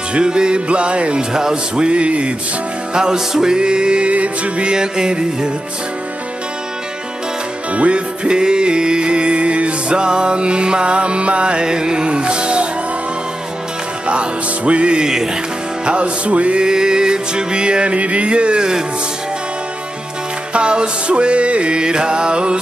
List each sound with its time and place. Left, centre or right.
0.1 s music: right
1.3 s music: right
1.8 s music: right
2.9 s music: right
4.1 s music: right
4.6 s music: right
7.7 s music: right
14.0 s music: right
16.6 s music: right
17.9 s music: right
20.5 s music: right